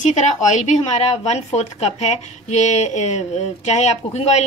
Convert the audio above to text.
इसी तरह ऑयल भी हमारा 1/4 कप है। ये चाहे आप कुकिंग ऑयल।